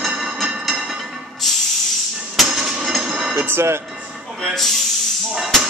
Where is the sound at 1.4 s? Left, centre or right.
Centre.